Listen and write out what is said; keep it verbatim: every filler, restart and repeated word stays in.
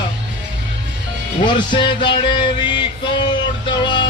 वर्षे जाडेरी कोड दवा.